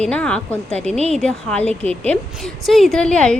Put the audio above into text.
ಹಾಕೊತಾ ಇದ್ದೀನಿ. ಇದು ಆಲೂಗೆಡ್ಡೆ. ಸೊ ಇದರಲ್ಲಿ.